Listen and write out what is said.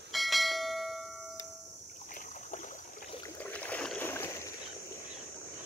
(no speech)